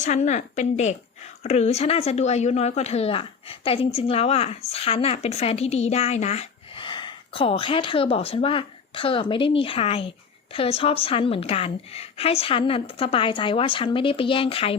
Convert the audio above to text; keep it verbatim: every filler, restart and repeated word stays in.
ฉันน่ะเป็นเด็ก หรือฉันอาจจะดูอายุน้อยกว่าเธออะแต่จริงๆแล้วอะฉันน่ะเป็นแฟนที่ดีได้นะ ขอแค่เธอบอกฉันว่า เธอไม่ได้มีใคร เธอชอบฉันเหมือนกัน ให้ฉันน่ะสบายใจว่าฉันไม่ได้ไปแย่งใคร